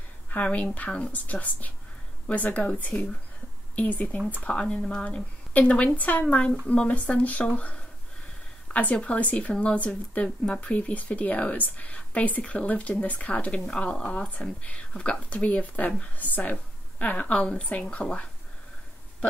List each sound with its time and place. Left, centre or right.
0.3 s speech: left